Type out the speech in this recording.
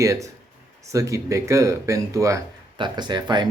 Circuit Breaker เป็นตัวตัดกระแสไฟ